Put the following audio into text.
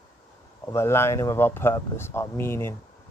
of aligning with our purpose, our meaning.